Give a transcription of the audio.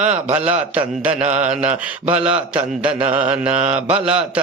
భలా తందనాన, భలా తందనాన, భలా.